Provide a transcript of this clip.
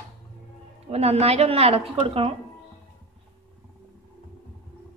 അപ്പോൾ നന്നായിട്ടൊന്ന് ഇളക്കി കൊടുക്കണം.